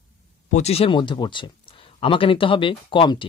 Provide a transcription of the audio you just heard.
25-এর মধ্যে পড়ছে। আমাকে নিতে হবে কমটি।